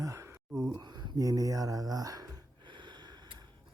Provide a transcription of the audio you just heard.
ခုမြင်နေရတာက။